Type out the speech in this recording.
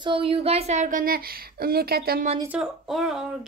So you guys are gonna look at the monitor or.